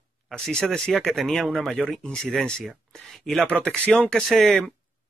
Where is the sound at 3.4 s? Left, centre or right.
Left.